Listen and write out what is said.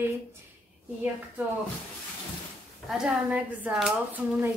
Jak to Adámek vzal, co mu.